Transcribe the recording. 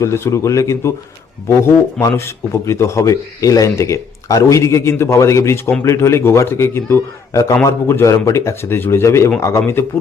চলতে শুরু করলে কিন্তু বহু মানুষ উপকৃত হবে এই লাইন থেকে। আর ওইদিকে কিন্তু ভাবাদিঘি ব্রিজ কমপ্লিট হলে গোঘাট থেকে কিন্তু কামারপুকুর জয়রামবাটি একসাথে জুড়ে যাবে এবং আগামীতে পুরো।